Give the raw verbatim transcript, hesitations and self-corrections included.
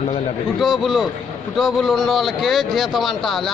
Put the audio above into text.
కుటోబులు కుటోబులు ఉన్న వాళ్ళకే జీతం అంట.